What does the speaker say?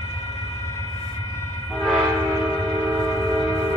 (no speech)